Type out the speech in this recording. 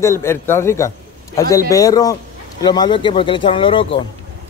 Está rica. El del berro, lo malo es que porque le echaron loroco.